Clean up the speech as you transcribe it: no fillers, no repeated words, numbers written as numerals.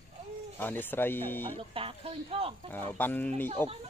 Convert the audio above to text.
អ្នកស្រី លោកតាឃើញផង វ៉ាន់នីអុក។